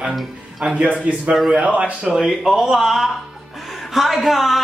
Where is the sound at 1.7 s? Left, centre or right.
Right.